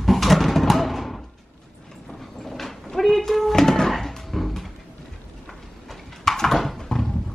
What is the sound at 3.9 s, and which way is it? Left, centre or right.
Music, centre.